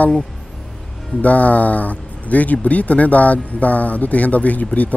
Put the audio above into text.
Da Verde Brita, né? Do terreno da Verde Brita.